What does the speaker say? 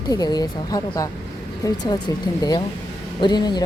선택에 의해서 하루가 펼쳐질 텐데요. 우리는.